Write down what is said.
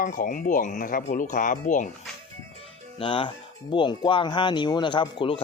างของบ่วงนะครับคุณลูกค้าบ่วง นะบ่วงกว้าง 5 นิ้วนะครับคุณลูกค้า